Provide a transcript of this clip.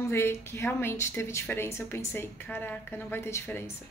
Ver que realmente teve diferença, eu pensei, caraca, não vai ter diferença.